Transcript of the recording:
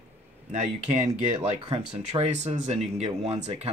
Now you can get like crimson traces, and you can get ones that kind